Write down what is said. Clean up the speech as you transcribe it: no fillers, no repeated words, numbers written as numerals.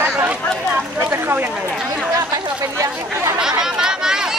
แล้วจะเข้ายังไง ไปเถอะไปเรียง มามามา